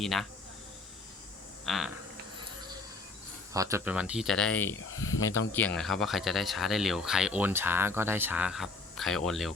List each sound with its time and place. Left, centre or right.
0.0 s speech: centre
1.6 s speech: centre
3.5 s speech: centre
4.9 s speech: left
5.5 s speech: centre